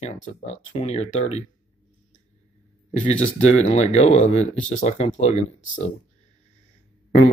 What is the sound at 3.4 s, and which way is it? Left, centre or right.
Speech, left.